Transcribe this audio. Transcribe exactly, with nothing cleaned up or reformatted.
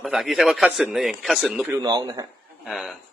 ภาษาอังกฤษใช้ว่า cousin นั่นเอง cousin ลูกพี่ลูกน้องนะฮะอ่า